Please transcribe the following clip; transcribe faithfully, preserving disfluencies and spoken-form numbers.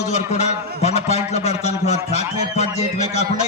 వరకు కూడా బండ పాయింట్లో పెడతానికి వారు ట్రాక్టర్ ఏర్పాటు చేయడమే కాకుండా.